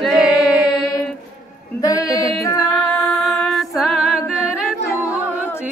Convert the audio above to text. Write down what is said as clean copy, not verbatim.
दयेचा सागर.